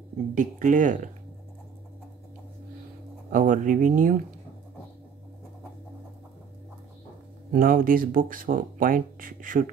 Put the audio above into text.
Declare our revenue. Now this books point should